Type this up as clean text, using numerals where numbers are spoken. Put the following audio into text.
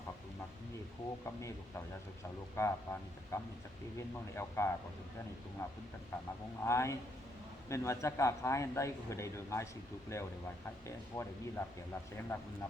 ข้าวปึงหมากเมโคกับเมลูกเต้ายาสุกสาวโลกา ปานิจกรรมนี่จักเตเวนเมืองในแอวกา ก็จงจะในตุงลาพื้นกันกามากงอาย แม่นว่าจะก้าขายอันใดก็คือได้โดยง่ายสิ่งถูกแล้ว ได้ไหว้ขายแป้ง ขอได้มีลาภแก้วลาภแสงลาภเงินลาภ